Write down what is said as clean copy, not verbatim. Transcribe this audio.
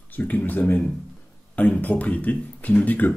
Ce qui nous amène à une propriété qui nous dit que